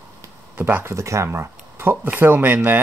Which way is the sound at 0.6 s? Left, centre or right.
Right.